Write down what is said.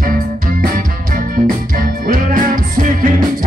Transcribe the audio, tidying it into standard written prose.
Well, I'm sick and